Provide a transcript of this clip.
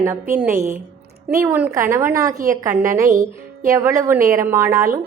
நப்பின்னையே, நீ உன் கணவனாகிய கண்ணனை எவ்வளவு நேரமானாலும்